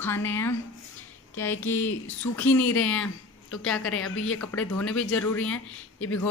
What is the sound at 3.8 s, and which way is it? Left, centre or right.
Speech, left.